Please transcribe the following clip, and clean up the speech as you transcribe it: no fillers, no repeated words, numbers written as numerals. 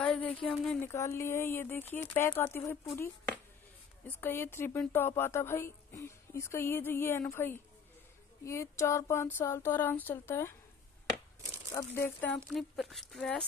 भाई देखिए हमने निकाल ली है, ये देखिए पैक आती भाई पूरी। इसका ये 3 पिन टॉप आता भाई। इसका ये जो ये है ना भाई, ये 4-5 साल तो आराम से चलता है। अब देखते हैं अपनी प्रेस।